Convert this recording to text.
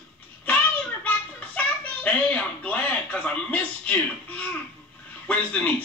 Daddy, we're back from shopping. Hey, I'm glad, because I missed you. Where's Denise?